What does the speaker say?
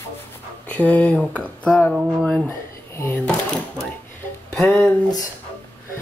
Okay, I've got that on, and let's get my pens.